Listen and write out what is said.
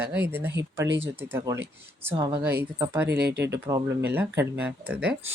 ಇದನ್ನು ಹಿಪ್ಪಳಿ ಜೊತೆ ತಗೊಳ್ಳಿ. ಸೊ ಆವಾಗ ಇದು ಕಫ ರಿಲೇಟೆಡ್ ಪ್ರಾಬ್ಲಮ್ ಎಲ್ಲ ಕಡಿಮೆ ಆಗ್ತದೆ.